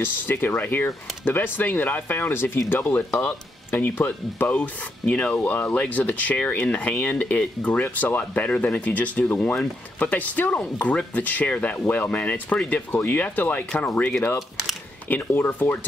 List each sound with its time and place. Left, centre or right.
0.0 s speech: left
15.0 s speech: left